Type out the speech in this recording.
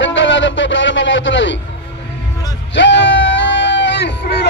శంఖనాదంతో ప్రారంభమవుతున్నది. జై.